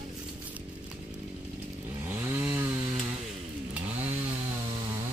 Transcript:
(no speech)